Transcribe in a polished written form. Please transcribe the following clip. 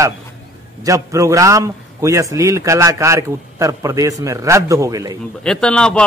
जब प्रोग्राम कोई अश्लील कलाकार के उत्तर प्रदेश में रद्द हो गेलै। इतना।